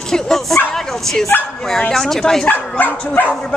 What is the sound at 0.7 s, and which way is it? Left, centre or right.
Bow-wow, centre.